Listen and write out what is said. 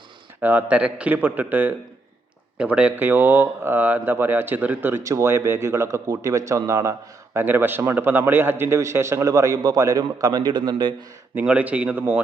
തിരക്കിൽ പെട്ടിട്ട് എവിടെയൊക്കെയോ എന്താ പറയുക, ചിതറിത്തെറിച്ചു പോയ ബാഗുകളൊക്കെ കൂട്ടി വെച്ച ഒന്നാണ്. ഭയങ്കര വിഷമമുണ്ട്. ഇപ്പോൾ നമ്മൾ ഈ ഹജ്ജിന്റെ വിശേഷങ്ങൾ പറയുമ്പോൾ പലരും കമന്റ് ഇടുന്നുണ്ട്, നിങ്ങൾ ചെയ്യുന്നത്.